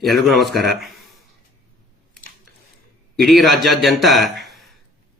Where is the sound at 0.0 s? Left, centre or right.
Centre.